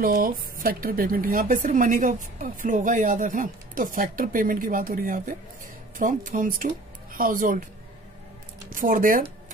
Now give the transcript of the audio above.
Law of factor payment, यहाँ पे सिर्फ मनी का फ्लो होगा, याद रखना। तो फैक्टर पेमेंट की बात हो रही है यहाँ पे, from firms to household for their।